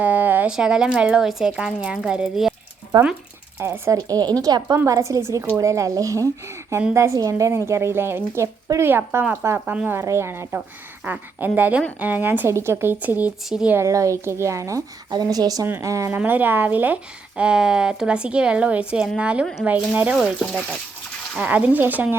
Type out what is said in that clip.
ശകലം വെള്ളം ഒഴിച്ചേക്കാമെന്ന് ഞാൻ കരുതി. അപ്പം സോറി, എനിക്ക് അപ്പം പറച്ചിൽ ഇച്ചിരി കൂടുതലല്ലേ, എന്താ ചെയ്യേണ്ടതെന്ന് എനിക്കറിയില്ല. എനിക്ക് എപ്പോഴും ഈ അപ്പം അപ്പം അപ്പം എന്ന് പറയുകയാണ് കേട്ടോ. എന്തായാലും ഞാൻ ചെടിക്കൊക്കെ ഇച്ചിരി ഇച്ചിരി വെള്ളം ഒഴിക്കുകയാണ്. അതിനുശേഷം നമ്മൾ രാവിലെ തുളസിക്ക് വെള്ളം ഒഴിച്ചു, എന്നാലും വൈകുന്നേരം ഒഴിക്കും കേട്ടോ. അതിനുശേഷം.